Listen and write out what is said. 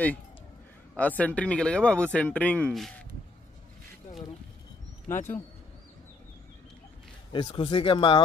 आज सेंटरिंग निकलेगा बाबू, सेंटरिंग। क्या करूं, नाचूं? इस खुशी के माहौल।